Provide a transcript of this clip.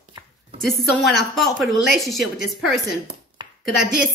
This is someone I fought for the relationship with this person. Because I did